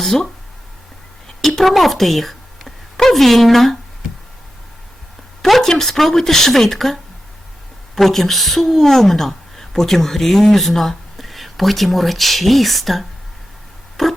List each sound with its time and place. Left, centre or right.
1.4 s a woman's voice: centre
5.4 s a woman's voice: centre
14.0 s clock: centre